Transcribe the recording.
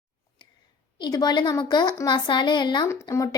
ഇതുപോലെ നമുക്ക് മസാലയെല്ലാം മുട്ട.